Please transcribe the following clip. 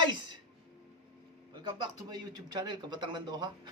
Guys! Welcome back to my YouTube channel, Kabatang Nandoha.